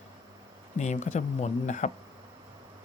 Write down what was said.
นี่มันก็จะหมุนนะครับ